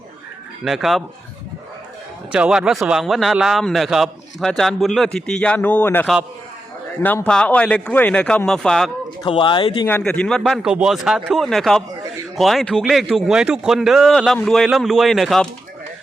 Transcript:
นะครับ เจ้าวัดวัดสว่างวนารามนะครับ พระอาจารย์บุญเลิศทิติยาโนนะครับ นำพาอ้อยและกล้วยนะครับ มาฝากถวายที่งานกฐินวัดบ้านเกาบอสาธุนะครับ ขอให้ถูกเลขถูกหวยทุกคนเด้อร่ำรวยร่ำรวยนะครับ